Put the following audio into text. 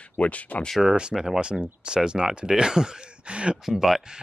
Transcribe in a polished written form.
which I'm sure Smith & Wesson says not to do. But